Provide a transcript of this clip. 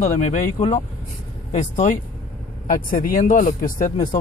De mi vehículo, estoy accediendo a lo que usted me está.